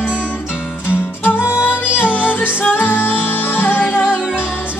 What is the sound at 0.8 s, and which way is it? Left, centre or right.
Music, left.